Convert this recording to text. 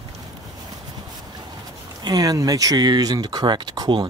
And make sure you're using the correct coolant.